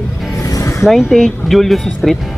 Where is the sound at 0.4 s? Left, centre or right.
Left.